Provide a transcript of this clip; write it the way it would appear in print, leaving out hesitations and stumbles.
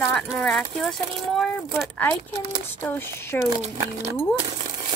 Not miraculous anymore, but I can still show you.